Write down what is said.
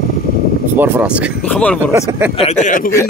اخبار في راسك. الخبر في راسك. أعداء يعرفوا بان.